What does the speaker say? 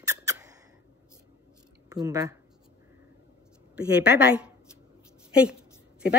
Pumbaa. Okay, bye-bye. Hey, say bye.